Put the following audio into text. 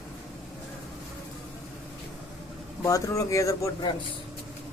బాత్రూంలో geyser board friends.